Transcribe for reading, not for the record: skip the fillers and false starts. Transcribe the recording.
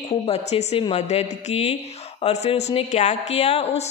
खूब अच्छे से मदद की। और फिर उसने क्या किया, उस